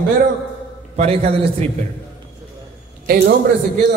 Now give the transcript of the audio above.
Bombero, pareja del stripper. El hombre se queda.